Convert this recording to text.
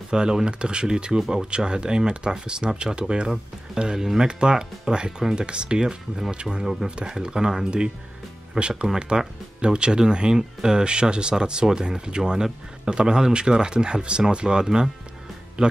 فلو انك تخش اليوتيوب أو تشاهد اي مقطع في سناب شات وغيره، المقطع راح يكون عندك صغير مثل ما تشوفون. لو بنفتح القناة عندي بشغل المقطع، لو تشاهدون الحين الشاشة صارت سوداء هنا في الجوانب. طبعا هذه المشكلة راح تنحل في السنوات القادمة.